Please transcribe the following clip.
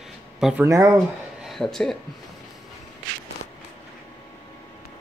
But for now, that's it.